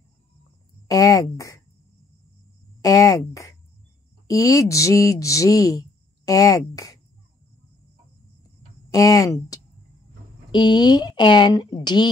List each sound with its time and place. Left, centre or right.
0.8 s a sound: centre
2.8 s cricket: centre
4.3 s speech: centre
8.9 s speech: centre